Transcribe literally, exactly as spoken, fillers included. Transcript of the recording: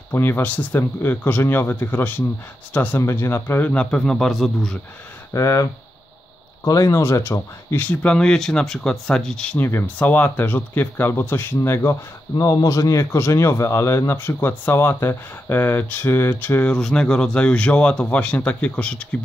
ponieważ system korzeniowy tych roślin z czasem będzie na, na pewno bardzo duży. Kolejną rzeczą, jeśli planujecie na przykład sadzić, nie wiem, sałatę, rzodkiewkę albo coś innego, no może nie korzeniowe, ale na przykład sałatę e, czy, czy różnego rodzaju zioła, to właśnie takie koszyczki.